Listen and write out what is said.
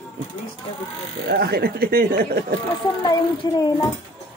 Akin na. Asan na yung tsinelas?